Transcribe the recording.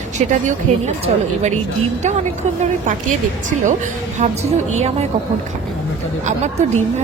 সেটা দিয়েও খেয়ে নিলাম। চলো এবার এই ডিমটা অনেকক্ষণ ধরে তাকিয়ে দেখছিল, ভাবছিল এ আমায় কখন খাবে। আমার তো ডিম।